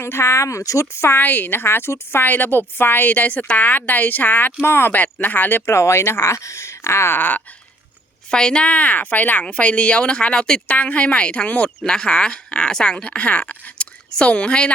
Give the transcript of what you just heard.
ทำชุดไฟนะคะ ชุดไฟระบบไฟไดสตาร์ทไดชาร์จหม้อแบตนะคะ เรียบร้อยนะคะ ไฟหน้าไฟหลังไฟเลี้ยวนะคะ เราติดตั้งให้ใหม่ทั้งหมดนะคะสั่งหา ส่งให้